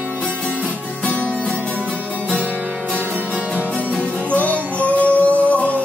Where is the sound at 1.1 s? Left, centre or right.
Left.